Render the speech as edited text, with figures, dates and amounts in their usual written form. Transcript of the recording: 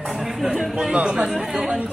こんなん。